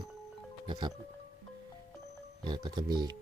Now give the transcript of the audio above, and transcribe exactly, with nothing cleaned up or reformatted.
นะครับ เนี่ยก็จะมี